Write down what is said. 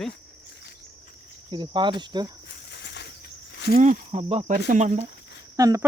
ఇది ఫారెస్ట్. అబ్బా పరిచమండ నన్ను.